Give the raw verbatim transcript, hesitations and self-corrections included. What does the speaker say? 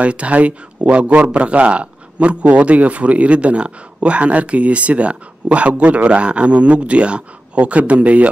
Ay tahay waa goor barqaa. Markuu odayga furay iriddana, waxaan arkayay sida wax gudcur ah ama mugdi ah oo ka dambeeya.